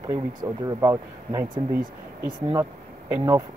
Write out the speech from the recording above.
3 weeks or thereabout, 19 days, is not enough.